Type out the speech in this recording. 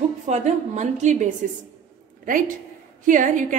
Book for the monthly basis, right? Here you can.